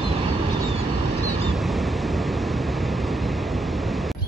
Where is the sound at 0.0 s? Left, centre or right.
Centre.